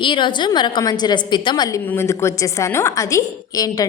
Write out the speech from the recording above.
ఈరోజు మరొక మంచి రెసిపీతో మళ్ళీ మీ ముందుకు వచ్చేసాను. అది ఏంటంటే